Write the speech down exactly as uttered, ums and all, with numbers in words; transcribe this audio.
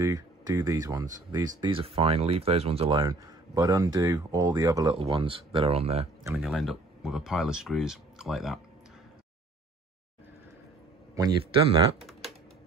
Do, do these ones. These, these are fine, leave those ones alone, but undo all the other little ones that are on there, and then you'll end up with a pile of screws like that. When you've done that,